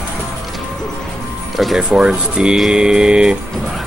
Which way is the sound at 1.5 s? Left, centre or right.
Centre.